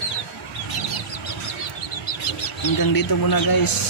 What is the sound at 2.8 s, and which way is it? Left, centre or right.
Speech, left.